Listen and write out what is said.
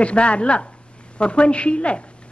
It's bad luck. But when she left,